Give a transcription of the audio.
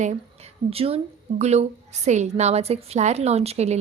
जून glow sale नावाचं एक flyer launch केलेलं.